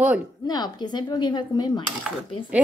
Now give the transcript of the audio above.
Molho? Não, porque sempre alguém vai comer mais. Eu pensei.